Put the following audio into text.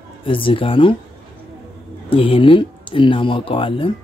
እዚህ ጋ ነው። ይህንን እናሞቀዋለን።